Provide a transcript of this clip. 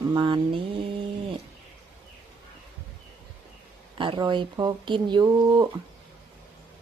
มาณนี้ อร่อยพอกินอยู่